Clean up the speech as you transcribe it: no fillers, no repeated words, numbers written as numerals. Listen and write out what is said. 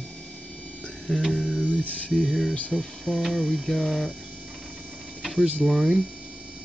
And let's see here. So far we got the first line.